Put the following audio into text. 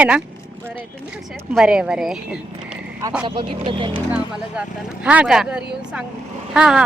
ना? बरं आहे, तुम्ही कसे आहेत? बरे बरे. आता बघितलं त्यांनी कामाला जाताना. हा का? मला घरी येऊन सांगितलं. हा.